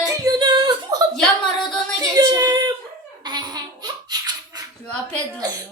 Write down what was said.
Ya Maradona geçer. Joao Pedro.